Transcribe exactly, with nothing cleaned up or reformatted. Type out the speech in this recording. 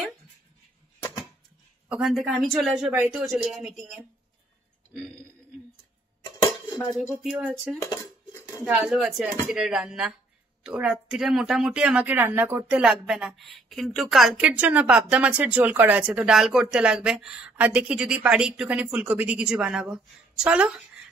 ওখান থেকে আমি চলে আসবো বাড়িতে, ও চলে যাবে মিটিং এ। বাঁধাকপিও আছে, ডালও আছে রাত্রিরের রান্না। তো রাত্রিরে মোটামুটি আমাকে রান্না করতে লাগবে না, কিন্তু কালকের জন্য পাবদা মাছের ঝোল করা আছে, তো ডাল করতে লাগবে। আর দেখি যদি পারি একটুখানি ফুলকপি দিয়ে কিছু বানাবো। চলো।